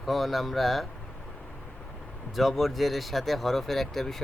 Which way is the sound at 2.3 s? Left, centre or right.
Centre.